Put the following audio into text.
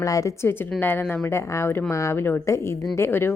നമ്മൾ അരച്ച് വെച്ചിട്ടുണ്ടായിരുന്ന നമ്മുടെ ആ ഒരു മാവിലോട്ട് ഇതിന്റെ ഒരു